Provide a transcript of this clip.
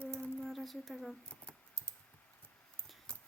Na razie tego.